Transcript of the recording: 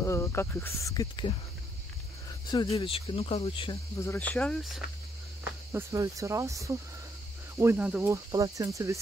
Как их, скидки. Все, девочки, ну, короче, возвращаюсь на свою террасу. Ой, надо, о, полотенце весь.